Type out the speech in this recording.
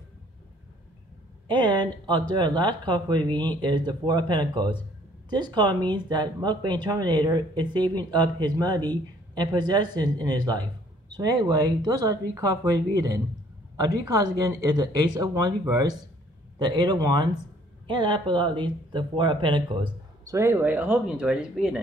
And our third last card for the reading is the Four of Pentacles. This card means that Mukbang Terminator is saving up his money and possessions in his life. So anyway, those are three cards for the reading. Our three cards again is the Ace of Wands reverse, the Eight of Wands, and last but not least, the Four of Pentacles. So anyway, I hope you enjoyed this reading.